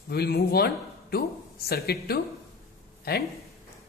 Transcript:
We will move on to circuit 2 and